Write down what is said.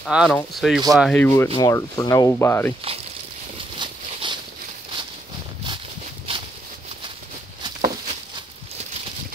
I don't see why he wouldn't work for nobody.